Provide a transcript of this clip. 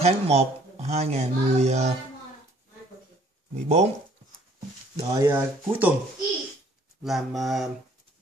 Tháng 1 2014, đợi cuối tuần làm.